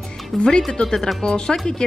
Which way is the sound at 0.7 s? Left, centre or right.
Centre.